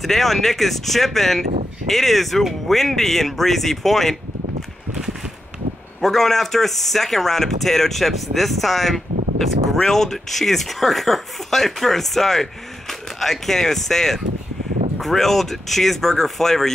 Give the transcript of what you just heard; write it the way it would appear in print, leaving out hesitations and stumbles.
Today on Nick is Chippin', it is windy in Breezy Point. We're going after a second round of potato chips. This time, it's grilled cheeseburger flavor. Sorry, I can't even say it. Grilled cheeseburger flavor.